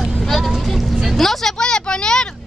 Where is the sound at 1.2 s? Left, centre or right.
Centre.